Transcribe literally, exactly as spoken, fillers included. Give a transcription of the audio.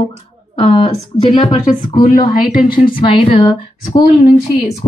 ఆ, జిల్లా పరిషత్ స్కూల్లో high tensions wire school నుంచి.